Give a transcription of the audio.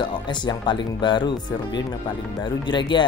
OS yang paling baru, firmware yang paling baru juragan.